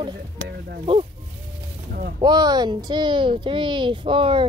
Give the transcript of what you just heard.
Is it there then? Ooh. Oh. 1, 2, 3, 4.